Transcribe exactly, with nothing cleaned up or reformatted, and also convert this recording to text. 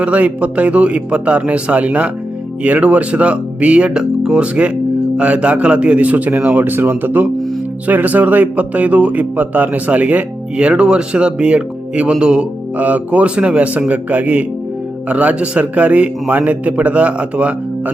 ಸಾವಿರದ ಇಪ್ಪತ್ತೈದು ಇಪ್ಪತ್ತಾರನೇ ಸಾಲಿನ ಎರಡು ವರ್ಷದ ಬಿ ಎಡ್ ಕೋರ್ಸ್ಗೆ ಆ, ದಾಖಲಾತಿ ಅಧಿಸೂಚನೆಯನ್ನು ಹೊರಡಿಸಿರುವಂಥದ್ದು. ಸೊ ಎರಡು ಸಾವಿರದ ಇಪ್ಪತ್ತೈದು ಇಪ್ಪತ್ತಾರನೇ ಸಾಲಿಗೆ ಎರಡು ವರ್ಷದ ಬಿ ಎಡ್ ಈ ಒಂದು ಆ, ಕೋರ್ಸಿನ ವ್ಯಾಸಂಗಕ್ಕಾಗಿ ರಾಜ್ಯ ಸರ್ಕಾರಿ ಮಾನ್ಯತೆ ಪಡೆದ ಅಥವಾ.